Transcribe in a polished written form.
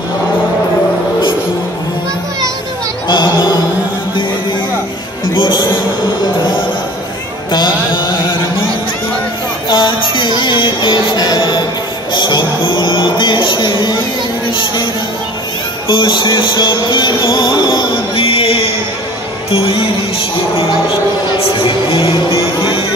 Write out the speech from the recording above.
আমাদের বসুন্ধরা, তার মাঝে আছে দেশ সকল দেশের সেরা, ও সে স্বপ্ন দিয়ে তৈরি সে দেশ স্মৃতি দিয়ে।